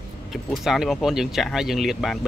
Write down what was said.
ចំពោះសោនេះបងប្អូនយើងចាក់ហើយយើងលាតបាន។